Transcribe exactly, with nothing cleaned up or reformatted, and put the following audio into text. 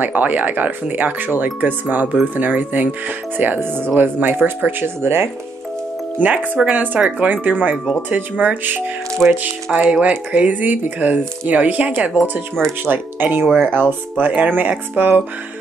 Like, oh yeah, I got it from the actual like Good Smile booth and everything. So yeah, this is, was my first purchase of the day. Next, we're gonna start going through my Voltage merch, which I went crazy because, you know, you can't get Voltage merch like anywhere else but Anime Expo.